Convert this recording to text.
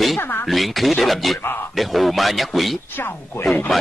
Luyện khí để làm gì? Để hù ma nhát quỷ. Hù ma.